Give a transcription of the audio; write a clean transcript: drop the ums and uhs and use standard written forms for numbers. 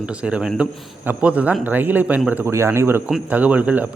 சென்று சேர வேண்டும். அப்போது தான் ரயிலை பயன்படுத்தக்கூடிய அனைவருக்கும் தகவல்கள்.